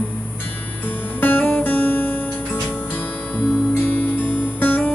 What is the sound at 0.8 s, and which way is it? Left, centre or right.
Music, left.